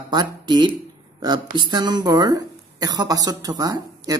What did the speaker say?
পাঠটিত পৃষ্ঠা নম্বৰ 105ত থকা।